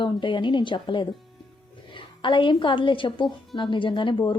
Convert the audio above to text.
ఉంటాయని నేను చెప్పలేదు. అలా ఏం కాదులే, చెప్పు. నాకు నిజంగానే బోర్.